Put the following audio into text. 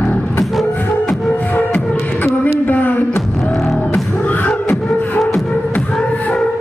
Coming back.